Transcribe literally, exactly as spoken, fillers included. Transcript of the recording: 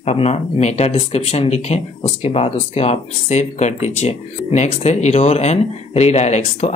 अपना Meta description लिखें, उसके बाद उसके आप सेव कर दीजिए। नेक्स्ट है error and redirects. तो।